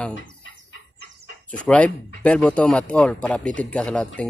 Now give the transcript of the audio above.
Subscribe, bell button at all para updated ka sa lahat ng